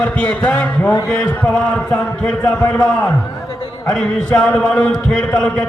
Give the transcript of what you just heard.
वरती यायचंय. योगेश पवार चांदखेडचा पैलवान आणि विशाल वाळूज खेड तालुक्यात.